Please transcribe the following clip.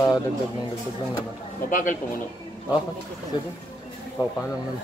Dagdag ng dagdag lang naman. Mabagal pumuno. Okay, sige. Paupa lang naman.